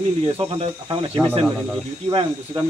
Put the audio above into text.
Neli ke sob aphanta aphan na chemesen neli duty vang pusitame.